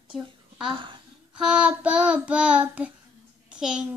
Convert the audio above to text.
To a hub above King.